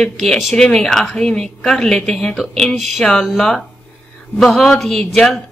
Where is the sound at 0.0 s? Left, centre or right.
Centre.